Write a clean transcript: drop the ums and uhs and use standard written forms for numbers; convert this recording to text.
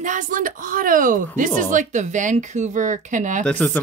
Naslund Auto. Cool. This is like the Vancouver Canucks. That's what